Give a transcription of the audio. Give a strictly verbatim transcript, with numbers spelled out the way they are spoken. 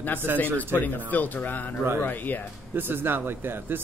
Not the same as putting a filter on. Or, right. Right, yeah. This is not like that. This